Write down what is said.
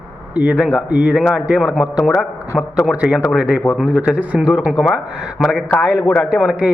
ఈ విధంగా అంటే మనకు మొత్తం కూడా చెయ్యి అంతా కూడా రెడీ అయిపోతుంది. ఇది వచ్చేసి సింధూర కుంకుమ. మనకి కాయలు కూడా అంటే మనకి.